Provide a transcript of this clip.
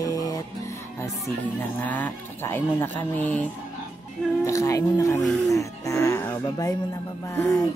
Sige na nga, kakain muna kami. Kakain muna kami, tata. Oh, bye-bye muna, bye-bye.